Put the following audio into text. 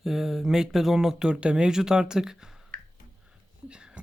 MatePad 10.4'te mevcut artık.